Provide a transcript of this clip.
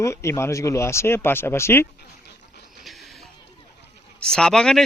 এই মানুষগুলো আসে। পাশাপাশি চা বাগানের।